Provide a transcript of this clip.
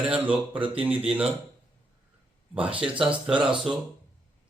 लोकप्रतिनिधीनं भाषेचा स्तर असो.